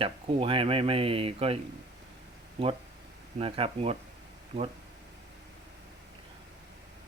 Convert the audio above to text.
จับคู่ให้ไม่ก็ งด นะครับงด